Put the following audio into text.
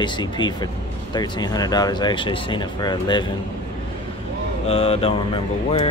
ACP for $1,300. I actually seen it for 11. Don't remember where.